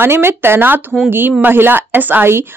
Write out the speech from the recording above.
थाने में तैनात होंगी महिला एसआई।